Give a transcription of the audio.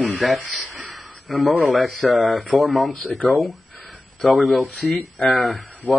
That's more or less 4 months ago. So we will see what.